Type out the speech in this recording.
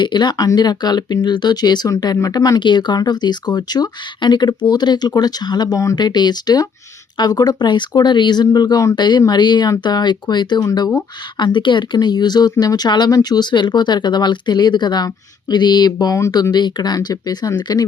ఇలా అన్ని రకాల పిండిలతో చేసి ఉంటాయన్నమాట. మనకి ఏవి కావాలంటే అవి తీసుకోవచ్చు. అండ్ ఇక్కడ పూతరేకులు కూడా చాలా బాగుంటాయి టేస్ట్. అవి కూడా ప్రైస్ కూడా రీజనబుల్గా ఉంటాయి. మరీ అంత ఎక్కువ అయితే ఉండవు. అందుకే ఎవరికైనా యూజ్ అవుతుందేమో, చాలామంది చూసి వెళ్ళిపోతారు కదా, వాళ్ళకి తెలియదు కదా ఇది బాగుంటుంది ఇక్కడ అని చెప్పేసి. అందుకని.